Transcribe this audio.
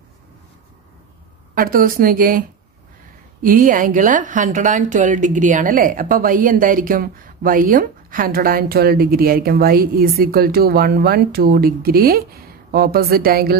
അടുത്ത ക്വസ്റ്റ്യൻ നോക്കിയേ. ഈ ആംഗിള് 112 ഡിഗ്രി ആണ് അല്ലേ? അപ്പൊ വൈ എന്തായിരിക്കും? വൈയും 112 ഡിഗ്രി ആയിരിക്കും. Y is equal to 112 degree. Opposite angle.